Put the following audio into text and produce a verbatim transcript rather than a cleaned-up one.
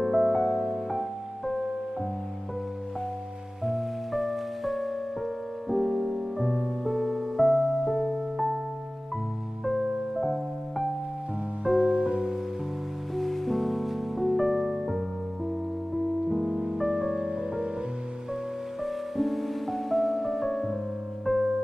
(no speech)